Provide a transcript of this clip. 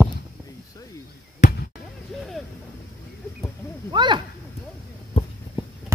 É isso aí. Olha!